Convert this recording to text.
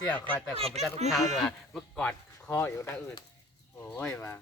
สี่ยวคอยแต่คอยไปจับลูกเท้าเลยมากอดคออยู่ด้านอื่น โอ้ยว่า